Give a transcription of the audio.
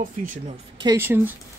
Future notifications.